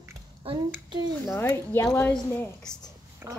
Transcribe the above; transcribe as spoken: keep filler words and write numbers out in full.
Under. No, yellow's next.